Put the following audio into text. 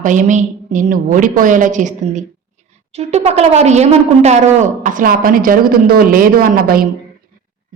భయమే నిన్ను ఓడిపోయేలా చేస్తుంది. చుట్టుపక్కల వారు ఏమనుకుంటారో, అసలు ఆ పని జరుగుతుందో లేదో అన్న భయం.